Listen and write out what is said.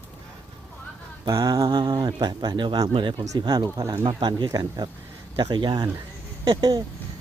ไปไปไปเดี๋ยววางเมื่อไหร่ผมสิพาลูกพาหลานมาปั่นคือกันครับ จักรยาน